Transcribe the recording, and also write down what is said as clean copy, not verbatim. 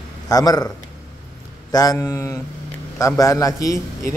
Hummer. Dan tambahan lagi, ini.